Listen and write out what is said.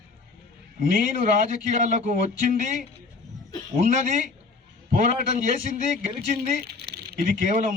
నేను రాజకీయాలకు వచ్చింది, ఉన్నది, పోరాటం చేసింది, గెలిచింది ఇది కేవలం.